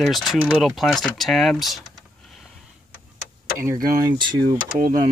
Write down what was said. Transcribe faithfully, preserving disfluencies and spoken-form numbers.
There's two little plastic tabs, and you're going to pull them.